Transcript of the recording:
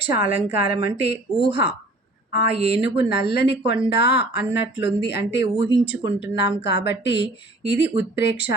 అలంకారం అంటే ఊహ. ఆ ఏనుగు నల్లని కొండ అన్నట్లుంది అంటే ఊహించుకుంటున్నాం కాబట్టి ఇది ఉత్ప్రేక్ష.